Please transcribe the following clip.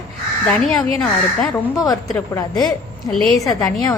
தனியாவையும் நான் வறுப்பேன். ரொம்ப வறுத்துடக்கூடாது, லேசாக தனியாக.